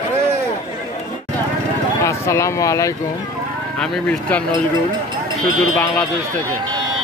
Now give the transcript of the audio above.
আসসালামু আলাইকুম, আমি মিস্টার নজরুল, সুদূর বাংলাদেশ থেকে।